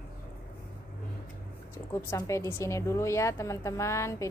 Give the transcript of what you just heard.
Cukup sampai di sini dulu ya teman-teman.